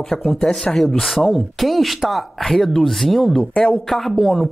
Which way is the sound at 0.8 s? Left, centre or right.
Centre.